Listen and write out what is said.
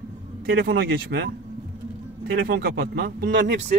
Telefona geçme, telefon kapatma. Bunların hepsi.